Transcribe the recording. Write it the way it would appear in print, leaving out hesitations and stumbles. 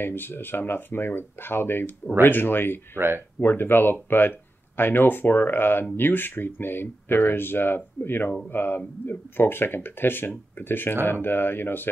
Names, so I'm not familiar with how they originally were developed, but I know for a new street name, there is, folks that can petition and, say,